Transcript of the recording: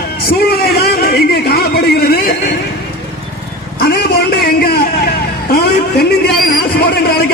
சூழ்நிலை தான் இங்கே காணப்படுகிறது. அதே போன்று எங்க அதாவது தென்னிந்தியாவின் ஆக்ஸ்போர்ட் என்று அழைக்க.